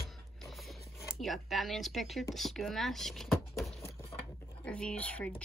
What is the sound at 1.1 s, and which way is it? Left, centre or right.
A woman's voice, centre.